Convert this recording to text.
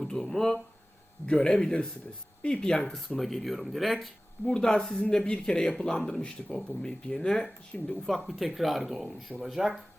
Kurduğumu görebilirsiniz. VPN kısmına geliyorum direkt. Burada sizinle bir kere yapılandırmıştık OpenVPN'i. Şimdi ufak bir tekrar da olmuş olacak.